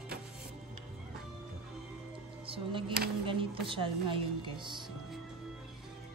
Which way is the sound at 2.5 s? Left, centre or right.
Centre.